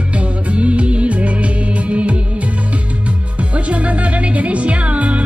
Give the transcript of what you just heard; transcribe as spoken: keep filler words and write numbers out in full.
Có ý lệ. Ôi chúng ta到这里这里笑。